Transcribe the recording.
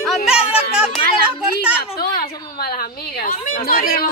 A medio camino Mala amiga, todas somos malas amigas. No, pero